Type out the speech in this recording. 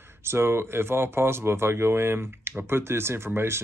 So if all possible, if I go in, I put this information.